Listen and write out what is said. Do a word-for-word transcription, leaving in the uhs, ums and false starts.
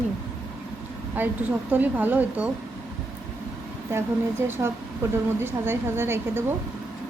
আর একটু শক্ত হলে ভালো হতো। তো এখন এই যে সব কোটোর মধ্যে সাজায় সাজায় রেখে দেবো।